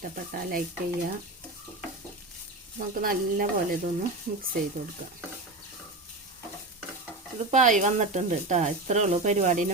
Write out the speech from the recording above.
ഇഷ്ടപ്പെട്ടാൽ ലൈക്ക് ചെയ്യുക. നമുക്ക് നല്ല പോലെ ഇതൊന്ന് മിക്സ് ചെയ്ത് കൊടുക്കാം. ഇതിപ്പോൾ ആയി വന്നിട്ടുണ്ട് കേട്ടോ. ഇത്രേ ഉള്ളൂ പരിപാടി.